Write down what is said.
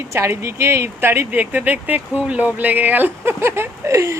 চারিদিকে ইফতারি দেখতে দেখতে খুব লোভ লেগে গেল।